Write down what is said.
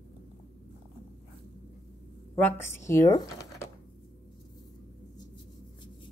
Rocks here.